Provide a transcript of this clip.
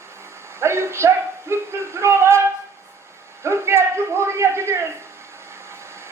Ve yüksek Türk kültürü olan Türkiye Cumhuriyeti'dir.